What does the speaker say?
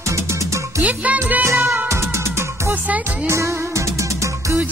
ये कंगना ओ सजना।